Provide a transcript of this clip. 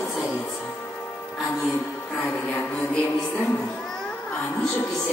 Царица. Они правили одной древней страной, а они же.